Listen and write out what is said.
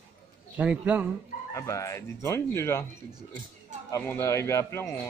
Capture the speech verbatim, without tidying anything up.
J'en ai plein, hein. Ah bah, dites-en une déjà. Avant d'arriver à plein, on...